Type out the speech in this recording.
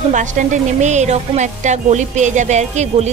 বাস স্ট্যান্ডে নেমে এরকম একটা গলি পেয়ে যাবে আর কি। গলি।